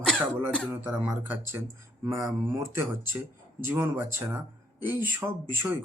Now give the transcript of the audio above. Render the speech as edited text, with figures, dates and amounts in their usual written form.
ভাষা বলার জন্য তারা মার খাচ্ছেন, মরতে হচ্ছে, জীবন বাঁচছে না, এই সব বিষয়।